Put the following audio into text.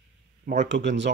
Marco Gonzalez.